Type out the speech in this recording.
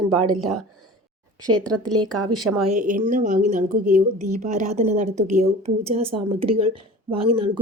പാടില്ല. ക്ഷേത്രത്തിലേക്കാവശ്യമായ എണ്ണ വാങ്ങി നൽകുകയോ ദീപാരാധന നടത്തുകയോ പൂജാ സാമഗ്രികൾ വാങ്ങി നൽകുകയോ.